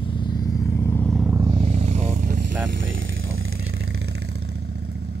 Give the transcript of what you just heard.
On nyt lämmin ilma.